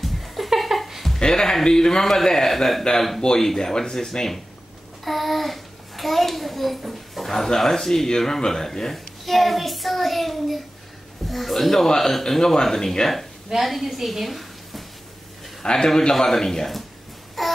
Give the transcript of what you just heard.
Abraham, do you remember that boy there? What is his name? Caleb. I see, you remember that, yeah? Yeah, we saw him. எங்க பார்த்த நீங்க? Where did you see him? ஆட்ட வீட்டில் பார்த்த நீங்க?